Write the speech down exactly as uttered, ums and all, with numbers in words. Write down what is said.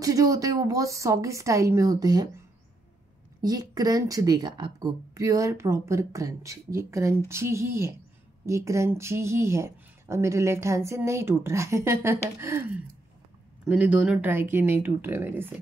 जो होते हैं वो बहुत सॉगी स्टाइल में होते हैं। ये क्रंच देगा आपको, pure proper crunch. ये क्रंची ही है, ये क्रंची ही है और मेरे लेफ्ट हैंड से नहीं टूट रहा है। मैंने दोनों ट्राई किए, नहीं टूट रहे मेरे से।